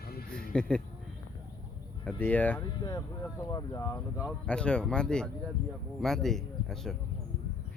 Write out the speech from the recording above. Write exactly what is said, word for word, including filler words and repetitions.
হাদিয়া, আসো মাদি, মাদি আসো।